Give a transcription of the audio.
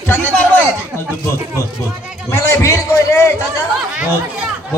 চাচা, কি পারবো? বস, বস, বস। মেলায় ভিড় কই রে চাচা? বস।